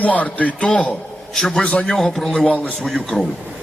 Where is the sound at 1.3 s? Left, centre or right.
Centre.